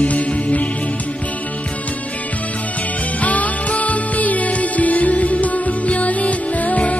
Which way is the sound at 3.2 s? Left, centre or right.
Left.